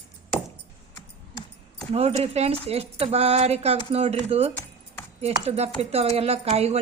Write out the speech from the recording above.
ನೋಡ್ರಿ ಫ್ರೆಂಡ್ಸ್, ಎಷ್ಟು ಬಾರಿಕಾಗುತ್ತೆ ನೋಡ್ರಿ ಇದು. ಎಷ್ಟು ದಪ್ಪಿತ್ತು ಅವಾಗೆಲ್ಲ ಕಾಯಿಗಳು.